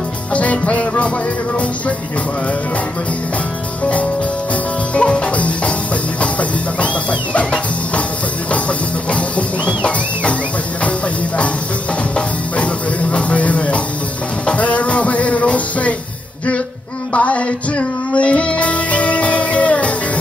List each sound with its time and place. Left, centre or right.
0.3 s music: left
4.9 s music: left
6.8 s music: left
9.7 s music: left
13.1 s music: left
17.1 s music: left